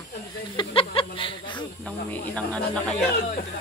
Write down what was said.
Ilang ano na kaya?